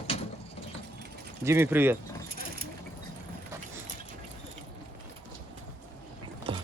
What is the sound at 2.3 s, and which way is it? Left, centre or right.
Vehicle, right.